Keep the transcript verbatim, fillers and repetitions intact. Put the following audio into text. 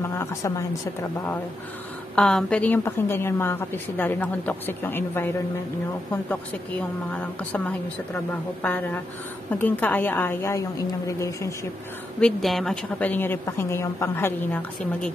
Mga kasamahan sa trabaho. Um, pwede nyo pakinggan yun, mga kapixie, lalo na kung toxic yung environment nyo, kung toxic yung mga kasamahan nyo sa trabaho, para maging kaaya-aya yung inyong relationship with them. At saka pwede nyo rin pakinggan yung panghalina kasi magiging